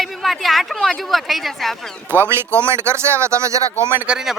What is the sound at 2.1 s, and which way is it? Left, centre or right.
Speech, right.